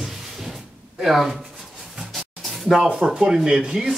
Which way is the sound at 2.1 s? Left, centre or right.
Centre.